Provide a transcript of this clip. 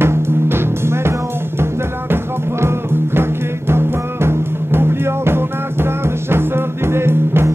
Mais non, tel un trappeur, traqué ta peur, oubliant ton instinct de chasseur d'idées.